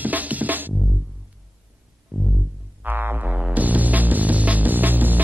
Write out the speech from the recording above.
(no speech)